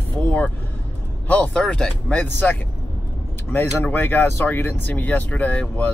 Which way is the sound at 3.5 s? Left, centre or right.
Left.